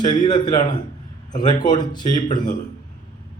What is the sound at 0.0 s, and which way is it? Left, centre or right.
A man's voice, centre.